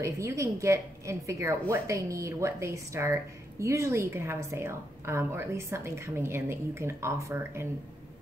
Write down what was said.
If you can get and figure out what they need, what they start, usually you can have a sale, or at least something coming in that you can offer and